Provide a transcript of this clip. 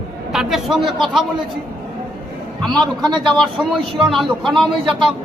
তাদের সঙ্গে কথা বলেছি। আমার ওখানে যাওয়ার সময় ছিল না, ওখানেও আমি যেতাম।